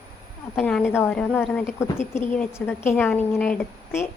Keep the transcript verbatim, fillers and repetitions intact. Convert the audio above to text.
അപ്പോൾ ഞാനിത് ഓരോന്നോരോന്നായിട്ട് കുത്തിത്തിരുകി വെച്ചതൊക്കെ ഞാനിങ്ങനെ എടുത്ത്.